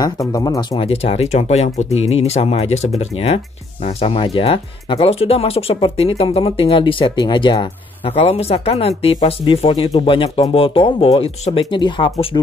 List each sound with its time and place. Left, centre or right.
0.0 s speech: centre